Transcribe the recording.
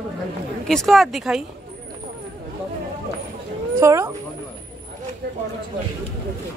किसको हाथ दिखाई? छोड़ो.